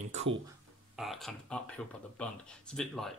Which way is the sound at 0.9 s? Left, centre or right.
Centre.